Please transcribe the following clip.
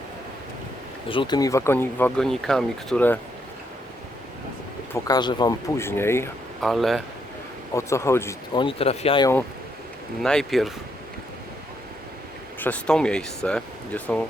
Żółtymi wagonikami, które pokażę Wam później, ale o co chodzi? Oni trafiają najpierw przez to miejsce, gdzie są